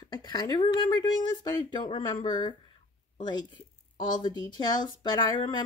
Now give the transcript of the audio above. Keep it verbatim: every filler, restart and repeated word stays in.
I kind of remember doing this, but I don't remember like all the details. But I remember.